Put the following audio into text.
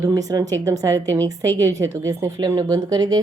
મિશ્રણ છે એકદમ સારી રીતે મિક્સ થઈ ગયું છે, તો ગેસની ફ્લેમને બંધ કરી દઈશું.